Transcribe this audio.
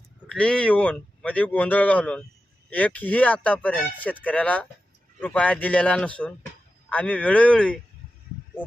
कुठलीही येऊन मध्ये गोंधळ घालून एकही आतापर्यंत शेतकऱ्याला रुपया दिलेला नसून आम्ही वेळोवेळी.